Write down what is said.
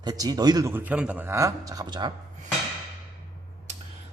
됐지? 너희들도 그렇게 해놓는다는 거야. 자, 가보자.